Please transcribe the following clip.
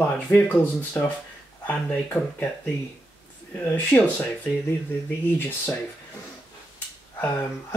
Large vehicles and stuff, and they couldn't get the shield save, the Aegis save. And